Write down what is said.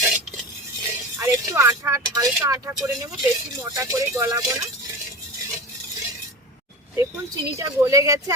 আর একটু আঠা, হালকা আঠা করে নেব, বেশি মোটা করে গলাবো না। দেখুন চিনিটা গলে গেছে।